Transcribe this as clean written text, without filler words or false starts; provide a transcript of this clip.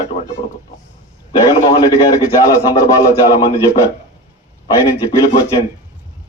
అటువంటి ప్రభుత్వం. జగన్మోహన్ రెడ్డి గారికి చాలా సందర్భాల్లో చాలా మంది చెప్పారు, పైనుంచి పిలుపు వచ్చింది.